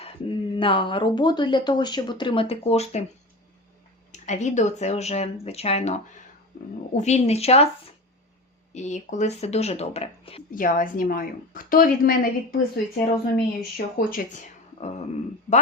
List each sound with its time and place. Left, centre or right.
0.0 s speech: left
4.1 s speech: left
8.7 s speech: left
10.5 s a woman's voice: left